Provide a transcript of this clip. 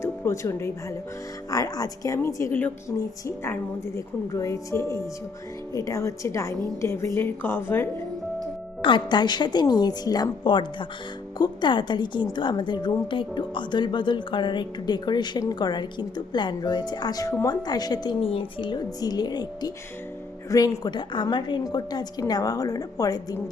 প্রচণ্ডই ভালো। আর আজকে আমি যেগুলো কিনেছি তার মধ্যে দেখুন রয়েছে এই যে, এটা হচ্ছে ডাইনিং টেবিলের কভার, আর তার সাথে নিয়েছিলাম পর্দা। খুব তাড়াতাড়ি কিন্তু আমাদের রুমটা একটু অদল বদল করার, একটু ডেকোরেশন করার কিন্তু প্ল্যান রয়েছে। আর সুমন তার সাথে নিয়েছিল জিলের একটি রেনকোট। আমার রেনকোটটা আজকে নেওয়া হলো না, পরের দিন।